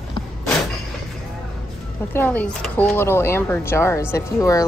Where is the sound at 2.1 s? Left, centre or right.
Centre.